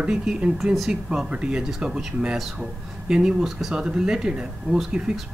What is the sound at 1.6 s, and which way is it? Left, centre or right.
A man's voice, centre.